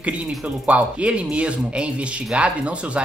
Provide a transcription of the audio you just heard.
Crime pelo qual ele mesmo é investigado e não seus